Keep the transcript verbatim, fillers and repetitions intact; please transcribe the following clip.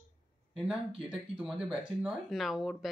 এর নাম কি? এটা কি তোমাদের ব্যাচের নয়? না, ওর।